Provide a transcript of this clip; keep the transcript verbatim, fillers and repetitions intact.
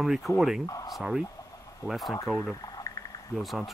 Recording, sorry, left encoder goes on to.